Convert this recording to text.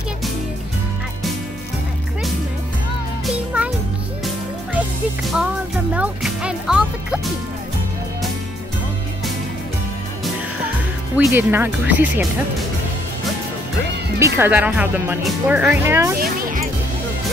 Gets here at Christmas, he might take all the milk and all the cookies. We did not go see Santa because I don't have the money for it right now.